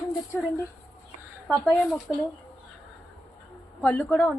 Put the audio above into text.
చూడండి, పపాయ మొక్కలు, పళ్ళు కూడా.